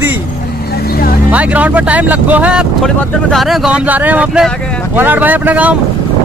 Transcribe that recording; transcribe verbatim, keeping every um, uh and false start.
भाई ग्राउंड पर टाइम लग गो है, थोड़ी बहुत देर में जा रहे हैं, गाँव जा रहे हैं हम अपने। वराड भाई अपने गाँव।